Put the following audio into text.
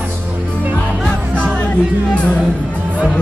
Maar lang zal het niet duren.